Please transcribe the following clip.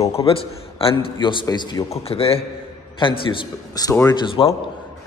Cupboard and your space for your cooker there. Plenty of storage as well.